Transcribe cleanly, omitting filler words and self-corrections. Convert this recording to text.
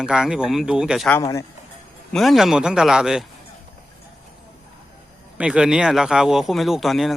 กลางๆที่ผมดูตั้งแต่เช้ามาเนี่ย เหมือนกันหมดทั้งตลาดเลย ไม่เกินนี้ราคาวัวคู่แม่ลูกตอนนี้นะ